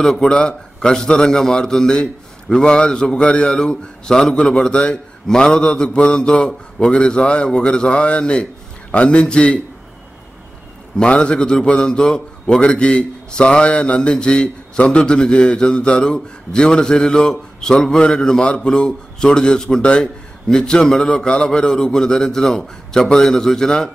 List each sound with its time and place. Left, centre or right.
0.0 s a man's voice: centre
11.0 s a man's voice: centre